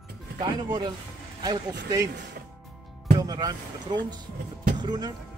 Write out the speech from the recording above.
De tuinen worden eigenlijk ontsteend. Veel meer ruimte voor de grond, groener.